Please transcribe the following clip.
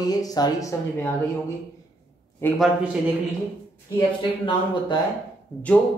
ये सारी समझ में आ गई होगी। एक बार फिर से देख लीजिए कि एब्स्ट्रैक्ट नाउन होता है जो।